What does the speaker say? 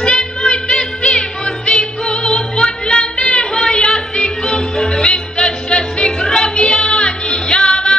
Môjte si muziku podľa mého jazyku, vy ste všetci grobiani, ja.